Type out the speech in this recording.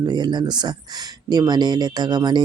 ಎಲ್ಲನೂ ಸಹ ನೀವು ಮನೆಯಲ್ಲೇ.